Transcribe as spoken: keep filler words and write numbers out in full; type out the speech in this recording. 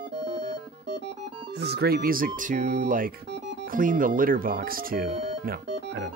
This is great music to, like, clean the litter box to. No, I don't know.